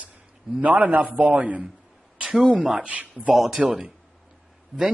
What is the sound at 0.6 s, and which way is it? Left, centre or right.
Speech, right.